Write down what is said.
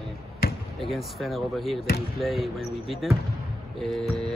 against Fener over here than we play when we beat them.